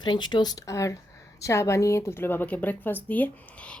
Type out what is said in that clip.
French toast আর চা বানিয়ে তুলতুলে বাবাকে ব্রেকফাস্ট দিয়ে।